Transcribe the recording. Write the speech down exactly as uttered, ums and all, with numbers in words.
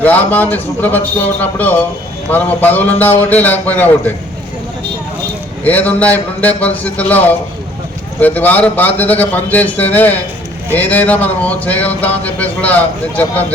గ్రామాన్ని శుభ్రపరచుకున్నప్పుడు మనము పదవులున్నా ఒకటి, లేకపోయినా ఒకటి, ఏదున్నా ఇప్పుడు ఉండే పరిస్థితుల్లో ప్రతి వారు బాధ్యతగా పనిచేస్తేనే ఏదైనా మనము చేయగలుగుతామని చెప్పేసి కూడా నేను చెప్పడం.